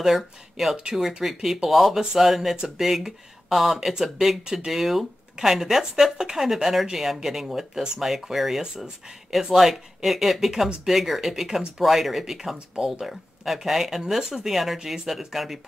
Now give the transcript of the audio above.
You know, 2 or 3 people. All of a sudden, it's a big to do. Kind of, that's the kind of energy I'm getting with this, my Aquariuses. It's like it becomes bigger, it becomes brighter, it becomes bolder. Okay, and this is the energies that is going to be